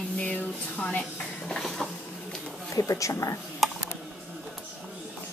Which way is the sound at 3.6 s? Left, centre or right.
Centre.